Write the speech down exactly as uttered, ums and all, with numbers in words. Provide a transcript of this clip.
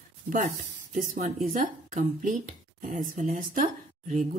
But this one is a complete as well as the regular.